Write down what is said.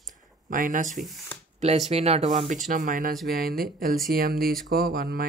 Minus v. Plus విని అటు పంపించిన మైనస్ వి అయింది. ఎల్సిఎం తీసుకో, 1.